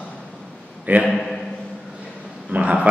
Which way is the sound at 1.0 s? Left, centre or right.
Centre.